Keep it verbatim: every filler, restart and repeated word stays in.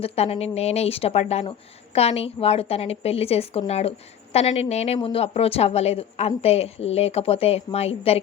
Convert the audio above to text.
తనని నేనే ఇష్టపడ్డాను. కానీ వాడు తనని పెళ్లి చేసుకున్నాడు. తనని నేనే ముందు అప్రోచ్ అవ్వలేదు అంతే. లేకపోతే మా ఇద్దరి.